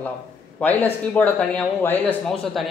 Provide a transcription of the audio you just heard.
Wireless கீபோர்டை தனியாகவும் wireless மவுஸை தனியாகவும்.